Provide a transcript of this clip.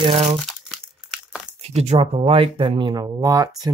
If you could drop a like, that'd mean a lot to